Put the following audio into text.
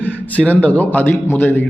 சிறந்ததோ அதில் முதலீடு.